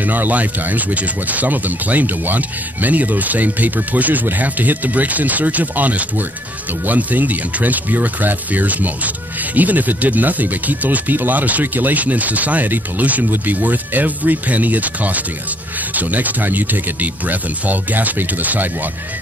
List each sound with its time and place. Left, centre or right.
0.0 s speech: right